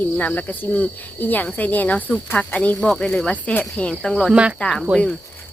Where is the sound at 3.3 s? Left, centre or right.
Left.